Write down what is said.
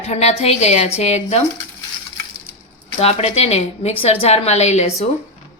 ઠંડા થઈ ગયા છે એકદમ, તો આપણે તેને મિક્સર જારમાં લઈ લેશું.